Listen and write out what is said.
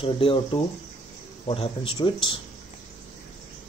A day or two, what happens to it.